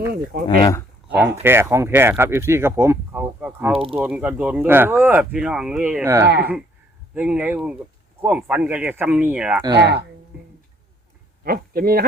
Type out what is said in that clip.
ของแท้ ของแท้ของแท้ครับ FC ครับผม เขาก็เขาโดนก็โดนเด้อพี่น้องเอ้ย เออ เรื่องไหนความฝันก็จะซ้ำนี่ล่ะ เออ เอ้าจะมีนะ